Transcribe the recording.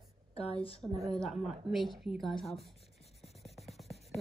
Guys, I never that might make if you guys have.